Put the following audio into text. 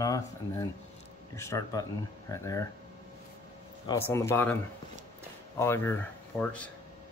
Off, and then your start button right there. Also on the bottom, all of your ports.